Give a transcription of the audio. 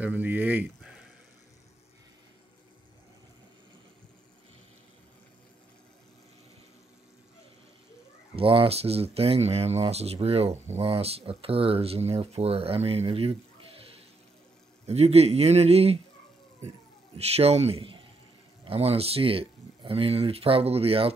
78. Loss is a thing, man. Loss is real. Loss occurs, and therefore, I mean, if you get unity, show me. I want to see it. I mean, it's probably out.